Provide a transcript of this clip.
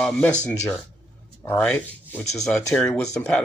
Messenger, all right, which is Terry Wisdom.